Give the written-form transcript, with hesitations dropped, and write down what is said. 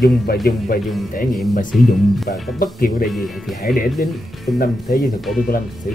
Dùng và dùng và dùng, trải nghiệm và sử dụng, và có bất kỳ vấn đề gì thì hãy để đến trung tâm Thế giới Thời Cổ Cô Lâm.